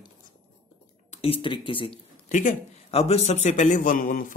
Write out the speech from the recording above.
इस तरीके से, ठीक है। अब सबसे पहले 1 1।